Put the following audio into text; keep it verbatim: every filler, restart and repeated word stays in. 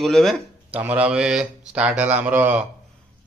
ଗଲୁ ଏବେ ତ ଆମର ଏବେ ଷ୍ଟାର୍ଟ ହେଲା ଆମର।